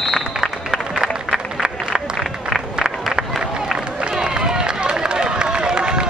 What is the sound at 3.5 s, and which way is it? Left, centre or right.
Run, centre.